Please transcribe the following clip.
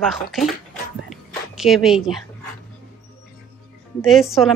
Abajo, ¿ok? Qué bella. De solamente.